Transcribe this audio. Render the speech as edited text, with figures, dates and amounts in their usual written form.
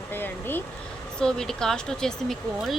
ఉంటాయండి. సో వీటి కాస్ట్ వచ్చేసి మీకు ఓన్లీ